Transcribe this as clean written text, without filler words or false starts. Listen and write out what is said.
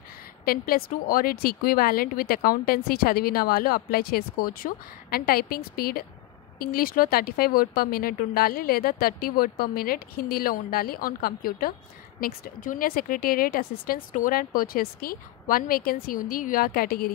10+2 or its equivalent with accountancy చదివిన వాళ్ళు apply చేసుకోవచ్చు. And typing speed ఇంగ్లీష్లో 35 word per minute ఉండాలి, లేదా 30 word per minute హిందీలో ఉండాలి on computer. Next, junior secretariat assistant store and పర్చేస్కి one vacancy ఉంది, you're category.